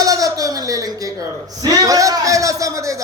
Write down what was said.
जातोय म्हणले लंकेकड, परत कैलासामध्ये.